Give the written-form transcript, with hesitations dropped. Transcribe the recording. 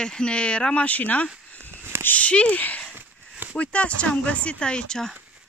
Ne era mașina și uitați ce am găsit aici.